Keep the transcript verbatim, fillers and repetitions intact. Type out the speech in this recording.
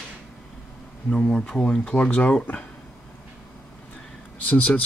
No more pulling plugs out. Since that's